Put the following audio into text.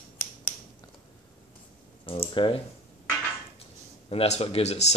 Okay. And that's what gives it